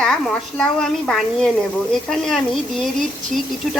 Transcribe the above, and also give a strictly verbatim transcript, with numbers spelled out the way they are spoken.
মশলাও আমি বানিয়ে নেব। এখানে আমি দিয়ে দিচ্ছি কিছুটা।